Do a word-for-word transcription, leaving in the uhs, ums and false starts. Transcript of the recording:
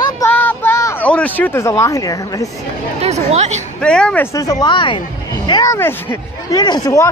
Oh, shoot, there's a line, Aramis. There's what? The Aramis, there's a line. Aramis, you just walked.